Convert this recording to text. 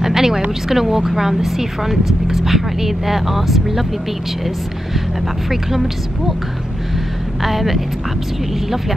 Anyway, we're just going to walk around the seafront because apparently there are some lovely beaches, about 3 kilometers walk. It's absolutely lovely.